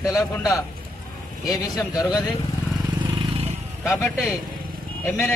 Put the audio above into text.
తెలియకుండా ఏ విషయం జరగదు. కాబట్టి ఎమ్మెల్యే.